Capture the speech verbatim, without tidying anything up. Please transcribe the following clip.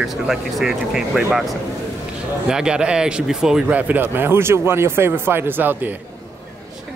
Because like you said, you can't play boxing. Now I got to ask you before we wrap it up, man. Who's your one of your favorite fighters out there?